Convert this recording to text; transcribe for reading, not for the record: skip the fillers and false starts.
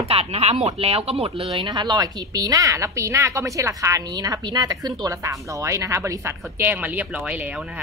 กัดนะคะ หมดแล้วก็หมดเลยนะคะ รออีกทีปีหน้า แล้วปีหน้าก็ไม่ใช่ราคานี้นะคะ ปีหน้าจะขึ้นตัวละ300นะคะ บริษัทเขาแจ้งมาเรียบร้อยแล้วนะคะ